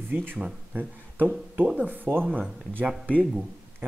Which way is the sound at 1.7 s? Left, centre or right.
Right.